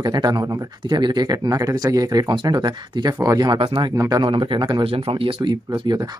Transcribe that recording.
कहते हैं turnover number, ठीक है। ये जो के ना कैटलिस्ट है ये एक रेट कांस्टेंट होता है, ठीक है। और ये हमारे पास ना टर्नओवर नंबर कहना conversion from ES to E plus P होता है।